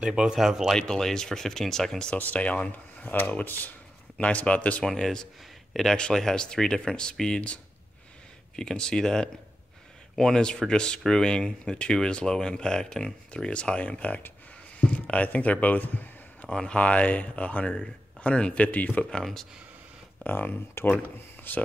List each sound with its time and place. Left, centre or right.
0.0 s speech: centre
0.7 s speech: centre
2.1 s speech: left
4.8 s a man's voice: centre; by 16.4 s left
16.4 s speech: centre
16.7 s speech: centre
19.0 s speech: centre
20.2 s speech: left
20.9 s speech: left